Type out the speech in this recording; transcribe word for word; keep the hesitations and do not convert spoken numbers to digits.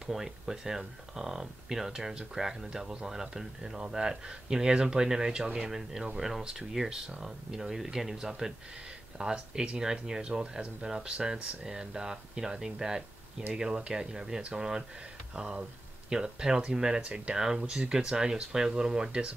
Point with him, um, you know, in terms of cracking the Devils lineup and, and all that. You know, he hasn't played an N H L game in, in over in almost two years. Um, you know, he, again, he was up at uh, eighteen, nineteen years old, hasn't been up since. And, uh, you know, I think that, you know, you gotta look at, you know, everything that's going on. Um, you know, the penalty minutes are down, which is a good sign. You know, he's playing with a little more discipline.